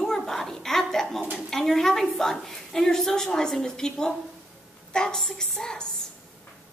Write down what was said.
Body at that moment, and you're having fun, and you're socializing with people, that's success.